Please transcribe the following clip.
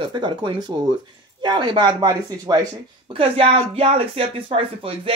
They got a Queen of Swords. Y'all ain't bothered by this situation because y'all accept this person for exactly.